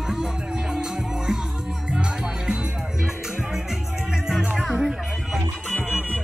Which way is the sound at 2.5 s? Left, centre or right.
Centre.